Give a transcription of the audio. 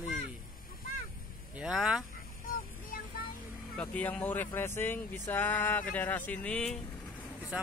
Ya. Bagi yang mau refreshing bisa ke daerah sini, bisa.